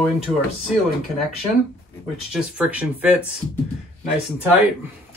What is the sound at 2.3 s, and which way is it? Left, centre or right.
Speech, centre.